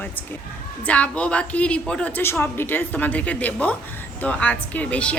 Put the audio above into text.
আজকে যাবো বা কী রিপোর্ট হচ্ছে সব ডিটেলস তোমাদেরকে দেবো। তো আজকে বেশি।